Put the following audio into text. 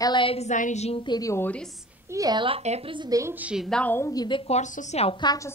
Ela é design de interiores e ela é presidente da ONG Decor Social. Kátia,